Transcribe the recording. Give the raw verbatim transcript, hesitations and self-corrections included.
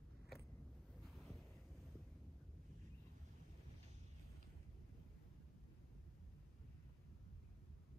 (no speech)